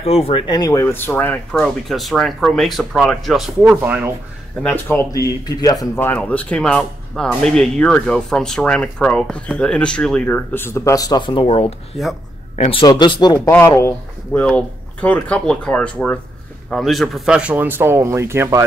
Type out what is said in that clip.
Over it anyway with Ceramic Pro, because Ceramic Pro makes a product just for vinyl, and that's called the PPF Envinyl. This came out maybe a year ago from Ceramic Pro, the industry leader. This is the best stuff in the world. Yep. And so this little bottle will coat a couple of cars worth. These are professional install only. You can't buy